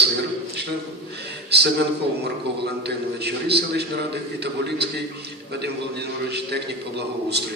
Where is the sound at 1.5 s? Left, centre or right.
Right.